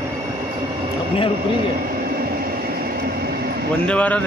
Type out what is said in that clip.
अपने यहाँ रुक रही है वंदे भारत।